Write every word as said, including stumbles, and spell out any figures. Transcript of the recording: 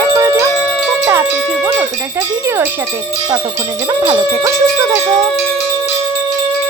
করে দিও। খুব তাড়াতাড়ি ফিরবো নতুন একটা ভিডিওর সাথে। ততক্ষণের জন্য ভালো থেকো, সুস্থ থেকো।